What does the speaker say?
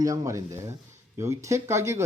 양말인데 여기 택 가격은.